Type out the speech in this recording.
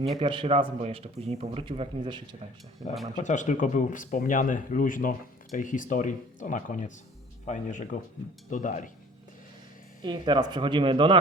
Nie pierwszy raz, bo jeszcze później powrócił w jakimś zeszycie, także chyba nam się. Tak, chociaż tylko był wspomniany luźno w tej historii, to na koniec fajnie, że go dodali. I teraz przechodzimy do